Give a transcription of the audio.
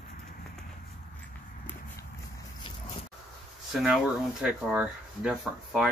So now we're going to take our different